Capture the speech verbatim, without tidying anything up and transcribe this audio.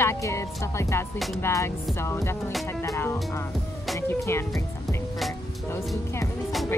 Jackets, stuff like that, sleeping bags. So definitely check that out. Um, and if you can, bring something for those who can't really celebrate.